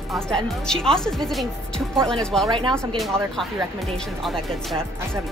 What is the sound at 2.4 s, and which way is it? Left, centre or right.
Speech, centre.